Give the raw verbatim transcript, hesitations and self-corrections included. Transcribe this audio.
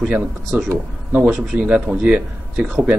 出现的次数，那我是不是应该统计这个后边？